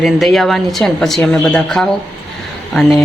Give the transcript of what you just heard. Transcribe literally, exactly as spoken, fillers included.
દઈ આવવાની છે ને પછી અમે બધા ખાવું અને.